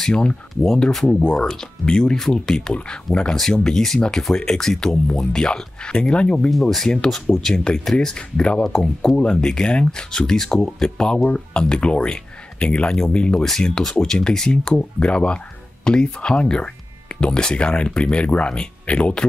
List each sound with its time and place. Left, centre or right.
0.1 s speech: left
6.5 s speech: centre
8.6 s speech: centre